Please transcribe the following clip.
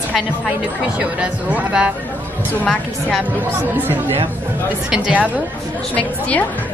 Keine feine Küche oder so, aber so mag ich's ja am liebsten. Bisschen derbe. Bisschen derbe. Schmeckt's dir?